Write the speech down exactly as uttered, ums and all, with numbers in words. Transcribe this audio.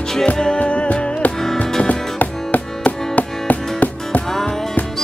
觉。